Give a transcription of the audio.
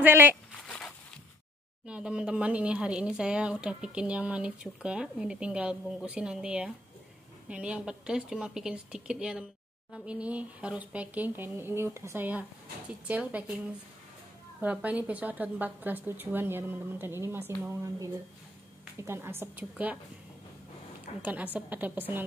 Sele. Nah teman-teman, ini hari ini saya udah bikin yang manis juga. Ini tinggal bungkusin nanti ya. Nah, ini yang pedas cuma bikin sedikit ya teman-teman. Malam ini harus packing dan ini udah saya cicil packing berapa ini, besok ada 14 tujuan ya teman-teman. Dan ini masih mau ngambil ikan asap juga. Ikan asap ada pesanan.